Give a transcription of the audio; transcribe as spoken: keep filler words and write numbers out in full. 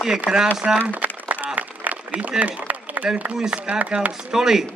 Je krása a víte, ten kůň skákal stoly.